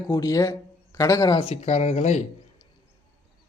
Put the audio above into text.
கூடிய கடகராசிக்காரர்களை.